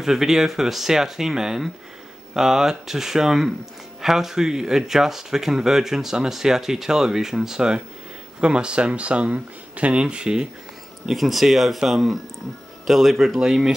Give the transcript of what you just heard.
The video for the CRTman to show him how to adjust the convergence on a CRT television. So I've got my Samsung 10-inch here. You can see I've deliberately